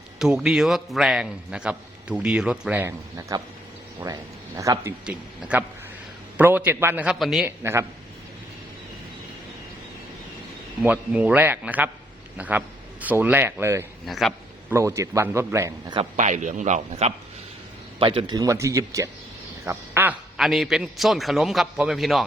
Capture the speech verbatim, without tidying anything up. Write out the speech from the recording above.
ถูกดีรถแรงนะครับ ถูกดีรถแรงนะครับ แรงนะครับจริงๆนะครับ โปรเจ็ดวันนะครับวันนี้นะครับ หมวดหมู่แรกนะครับนะครับ โซนแรกเลยนะครับ โปรเจ็ดวันรถแรงนะครับ ป้ายเหลืองเรานะครับ ไปจนถึงวันที่ยี่สิบเจ็ดนะครับอ่ะอันนี้เป็นโซนขนมครับพ่อแม่พี่น้อง